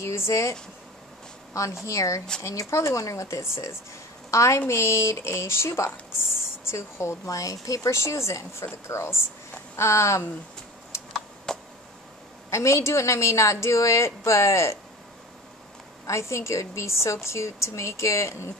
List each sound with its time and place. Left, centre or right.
0.0 s a woman's voice: left
7.2 s a woman's voice: left
10.9 s computer keyboard: left
11.5 s a sound: centre
12.4 s a woman's voice: left
16.1 s a woman's voice: left